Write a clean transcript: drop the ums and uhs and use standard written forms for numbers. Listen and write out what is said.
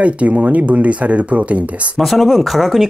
っていうものに分類されるプロテインです。その分価格に